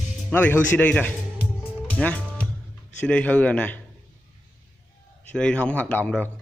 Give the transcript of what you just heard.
Nó bị hư CD rồi nhá, CD hư rồi nè, CD không hoạt động được.